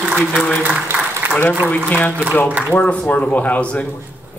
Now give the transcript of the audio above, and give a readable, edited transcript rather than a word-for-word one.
Be doing whatever we can to build more affordable housing.